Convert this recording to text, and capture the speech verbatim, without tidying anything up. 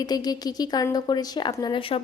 গিয়ে কী কী কাণ্ড করেছি আপনারা সব।